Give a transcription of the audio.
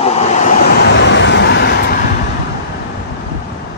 (no speech)